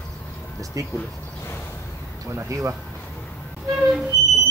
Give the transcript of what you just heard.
Testículos. Buena jiba.